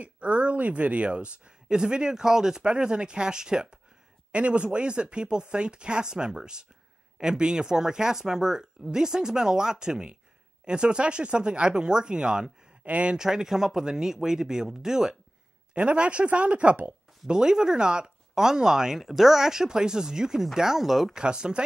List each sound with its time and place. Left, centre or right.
0.0 s speech: right; by 3.8 s centre
4.3 s speech: right
12.8 s speech: right
13.1 s speech: centre
15.7 s speech: right
17.3 s speech: centre
21.1 s speech: right